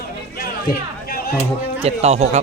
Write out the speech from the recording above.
7-6 7-6ครับ